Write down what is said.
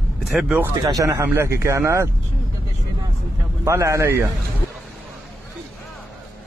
بتحبي أختك عشان حملاكي كانت؟ طالع عليا.